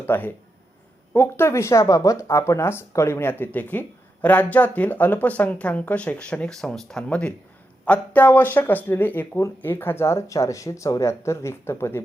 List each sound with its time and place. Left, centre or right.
0.0 s speech: left